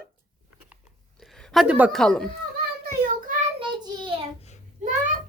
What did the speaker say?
Hadi bakalım. Havan da yok anneciğim. Ne?